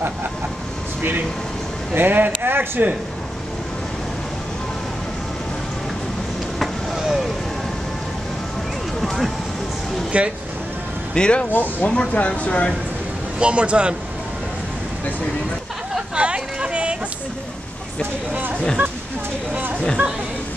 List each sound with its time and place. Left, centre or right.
2.0 s speech: right
6.6 s vehicle: centre
9.0 s a sound: centre
10.1 s speech: right
11.1 s speech: left
11.5 s speech: left
11.9 s speech: left
13.4 s speech: right
16.2 s a sound: right
18.3 s speech: right